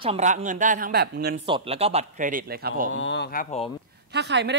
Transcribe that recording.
ชำระเงินได้ทั้งแบบเงินสดแล้วก็บัตรเครดิตเลยครับผม อ๋อครับผม ถ้าใครไม่ได้